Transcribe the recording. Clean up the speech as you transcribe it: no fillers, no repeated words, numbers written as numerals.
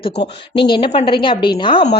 நீங்கள் என்ன பண்ணுறீங்க அப்படின்னா,